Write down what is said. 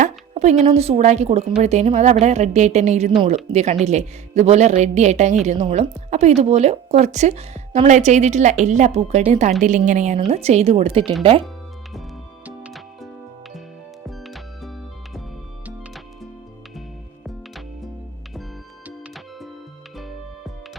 അപ്പോൾ ഇങ്ങനെ ഒന്ന് ചൂടാക്കി കൊടുക്കുമ്പോഴത്തേനും അത് അവിടെ റെഡി ആയിട്ട് തന്നെ ഇരുന്നോളും. ഇത് കണ്ടില്ലേ, ഇതുപോലെ റെഡി ആയിട്ട് അങ്ങ് ഇരുന്നോളും. അപ്പോൾ ഇതുപോലെ കുറച്ച് നമ്മൾ ചെയ്തിട്ടുള്ള എല്ലാ പൂക്കളുടെയും തണ്ടിലിങ്ങനെ ഞാനൊന്ന് ചെയ്ത് കൊടുത്തിട്ടുണ്ട്.